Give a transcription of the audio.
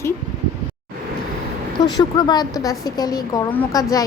তো শুক্রবার তো বেসিক্যালি গরম হোক আর যাই।